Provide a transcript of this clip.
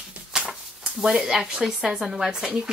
What it actually says on the website, and you can